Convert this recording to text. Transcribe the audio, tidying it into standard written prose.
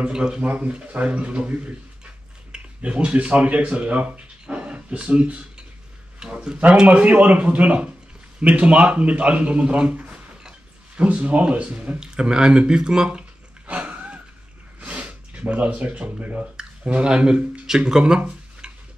Sogar Tomatenteile und so noch übrig. Ja gut, das habe ich extra, ja. Das sind, Warte. Sagen wir mal 4 Euro pro Döner. Mit Tomaten, mit allem drum und dran. Jungs, das müssen wir auch noch essen, ne? Ich habe mir einen mit Beef gemacht. Ich schmeiß alles weg, schon, mir egal. Und dann einen mit Chicken kommt noch.